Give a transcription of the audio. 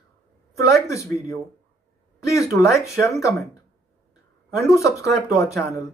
If you like this video, please do like, share and comment. And do subscribe to our channel.